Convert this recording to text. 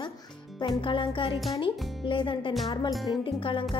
Pen Kalamkari కానీ లేదంటే normal printing Kalamkari.